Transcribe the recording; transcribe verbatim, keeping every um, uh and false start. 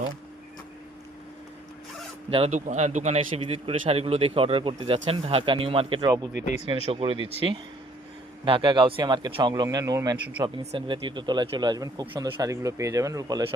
যারা দোকানে এসে ভিজিট করে শাড়িগুলো দেখে অর্ডার করতে যাচ্ছেন, ঢাকা নিউ মার্কেটের অপোজিটে স্ক্রিনে শো করে দিচ্ছি। ঢাকা গাউসিয়া মার্কেট সংলগ্ন নূর ম্যানশন শপিং সেন্টারে তৃতীয় তলায় চলে আসবেন। খুব সুন্দর শাড়িগুলো পেয়ে যাবেন রূপালয়।